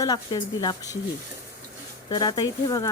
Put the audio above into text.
लागते अगदी लापशी ही. तर आता इथे बघा.